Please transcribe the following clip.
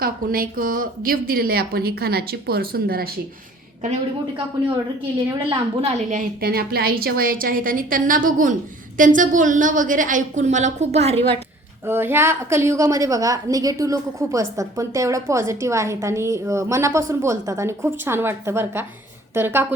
काकूंना एक गिफ्ट दिलेलं आहे आपण, ही खणाची पर्स सुंदर अशी, कारण एवढी मोठी काकूनी ऑर्डर केली आणि एवढ्या लांबून आलेले आहेत त्याने, आपल्या आईच्या वयाच्या आहेत आणि त्यांना बघून, त्यांचं बोलणं वगैरे ऐकून मला खूप भारी वाटतं. ह्या कलियुगामध्ये बघा, निगेटिव्ह लोक खूप असतात, पण त्या एवढ्या पॉझिटिव्ह आहेत आणि मनापासून बोलतात आणि खूप छान वाटतं बरं का. तर काकू.